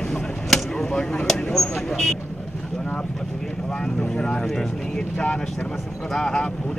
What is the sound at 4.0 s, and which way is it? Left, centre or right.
Speech, centre.